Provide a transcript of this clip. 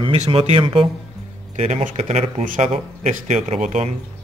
Al mismo tiempo tenemos que tener pulsado este otro botón.